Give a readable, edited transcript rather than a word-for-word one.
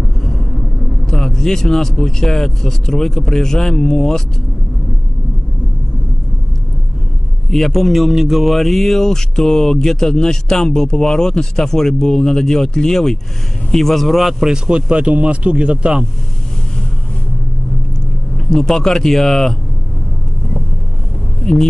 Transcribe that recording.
Так, здесь у нас получается стройка, проезжаем мост. Я помню, он мне говорил, что где-то, значит, там был поворот, на светофоре был, надо делать левый, и возврат происходит по этому мосту где-то там. Но по карте я не